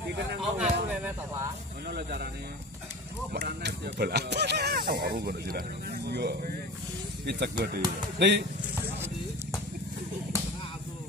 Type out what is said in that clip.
Oh, ngaku nenek to, Pak. Ngono lho carane. Bal. Loro ngono sih. Iya. Picek gue dhewe. Nih.